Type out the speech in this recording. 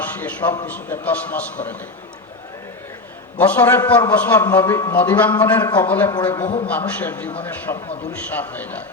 ভাসিয়ে সব কিছুকে তছনছ করে দেয়। বছরের পর বছর নদী ভাঙ্গনের কবলে পড়ে বহু মানুষের জীবনের স্বপ্ন ধূলিসাৎ হয়ে যায়।